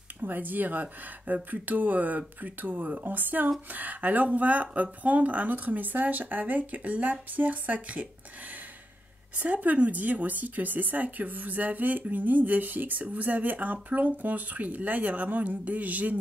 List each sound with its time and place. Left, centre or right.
0.2 s speech: right
9.4 s speech: right